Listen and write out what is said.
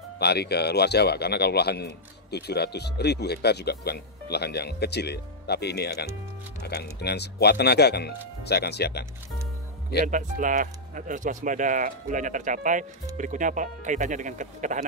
Lari ke luar Jawa, karena kalau lahan 700.000 hektar juga bukan lahan yang kecil ya. Tapi ini akan dengan sekuat tenaga saya akan siapkan. Kemudian Pak, setelah swasembada gulanya tercapai, berikutnya apa kaitannya dengan ketahanan?